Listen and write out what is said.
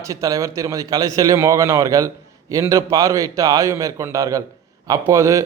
ஆட்சித்தலைவர் திருமதி கலைசெல்வி மோகன் அவர்கள் இன்று பார்வையிட்டு ஆய்வு மேற்கொண்டார்கள். அப்போது.